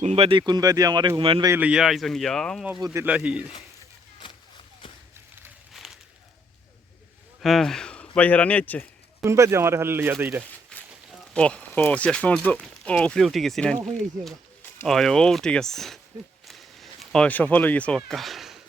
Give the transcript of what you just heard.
কুনবাদি কুনবাদি আমারে হুমায়ুন ভাই লইয়া আইছইন, ইয়া মাবুদ ইলাহি। হ্যাঁ ভাই, হেরানি আইছে। কুনবাদি আমারে খালি লইয়া যাইরা। ও হো, শেষ পর্যন্ত ও উপরে উঠি গেছি না। ও, ঠিক আছে। ও, সফল অই গেছে পাক্কা।